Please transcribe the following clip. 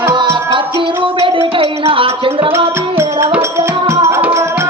కచ్చిరు బెడికైనా Chandrababu ఏడవచ్చనా.